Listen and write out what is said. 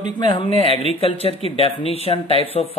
topic में हमने agriculture की definition, types of